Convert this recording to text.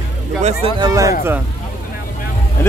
The Westin Atlanta. And